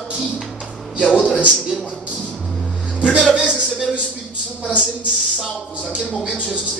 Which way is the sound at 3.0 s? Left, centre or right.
Right.